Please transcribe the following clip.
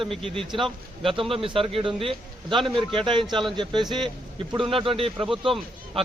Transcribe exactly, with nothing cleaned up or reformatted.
మీకు ఇది ఇచ్చినాం, గతంలో మీ సరుకు ఈడు ఉంది, దాన్ని మీరు కేటాయించాలని చెప్పేసి ఇప్పుడున్నటువంటి ప్రభుత్వం. ఆ.